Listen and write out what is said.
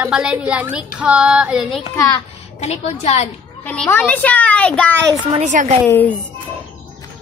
Balay nila Nico, Nika, kaniko dyan, kaniko. Mo ni siya, guys. Mo ni siya, guys.